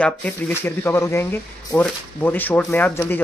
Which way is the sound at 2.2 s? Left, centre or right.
Left.